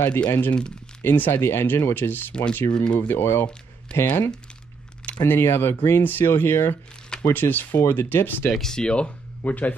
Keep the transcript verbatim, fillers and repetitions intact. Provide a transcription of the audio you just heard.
The engine, inside the engine, which is once you remove the oil pan. And then you have a green seal here, which is for the dipstick seal, which I